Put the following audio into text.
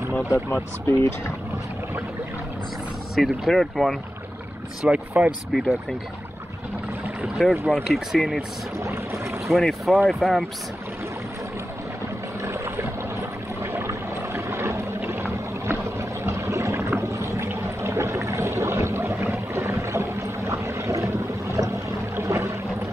Not that much speed. See the third one, it's like 5 speed I think. The third one kicks in, it's 25 amps.